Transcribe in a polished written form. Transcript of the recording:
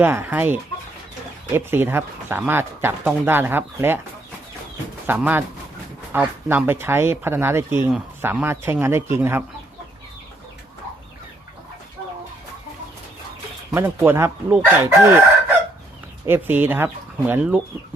อให้ FC นะครับ สามารถจับต้องได้นะครับ และ สามารถ เอานำไปใช้พัฒนาได้จริง สามารถใช้งานได้จริงนะครับ ไม่ต้องกลัวนะครับ ลูกไก่ที่ FC นะครับ เหมือนลูก